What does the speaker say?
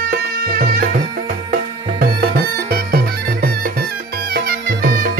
(no speech)